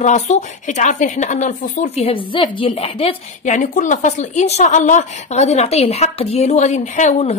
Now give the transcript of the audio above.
راسو، حيت عارفين حنا ان الفصول فيها بزاف ديال الأحداث، يعني كل فصل ان شاء الله غادي نعطيه الحق ديالو، غادي نحاول.